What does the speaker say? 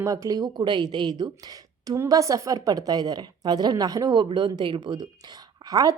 ಮಕ್ಕಳಿಗೂ ಕೂಡ ಇದೆ ಇದು. ತುಂಬ ಸಫರ್ ಪಡ್ತಾ ಇದ್ದಾರೆ. ಅದರಲ್ಲಿ ನಾನು ಒಬ್ಬಳು ಅಂತ ಹೇಳ್ಬೋದು. ಆ.